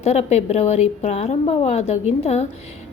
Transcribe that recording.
10ರ February ಪ್ರಾರಂಭವಾದಾಗಿಂದ.